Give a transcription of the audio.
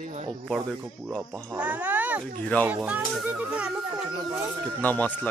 ऊपर देखो पूरा पहाड़ घिरा हुआ है, कितना मस्त लग।